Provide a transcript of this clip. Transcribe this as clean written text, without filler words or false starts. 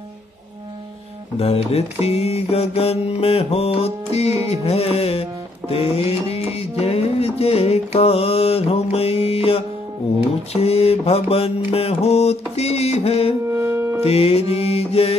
धरती गगन में होती है तेरी जय जयकार हो मैया, ऊंचे भवन में होती है तेरी जय।